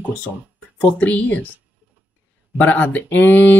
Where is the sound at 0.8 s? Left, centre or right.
Left.